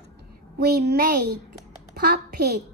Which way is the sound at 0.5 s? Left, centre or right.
Right.